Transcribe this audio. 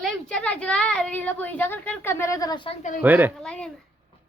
लय विचार राजरा, अरे हिला हिच्याकडे कॅमेरा जरा सांग त्याला. होय रे.